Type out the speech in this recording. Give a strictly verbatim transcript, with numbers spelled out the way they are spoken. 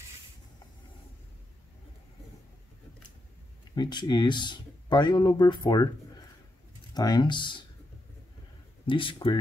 which is pi all over four times d squared.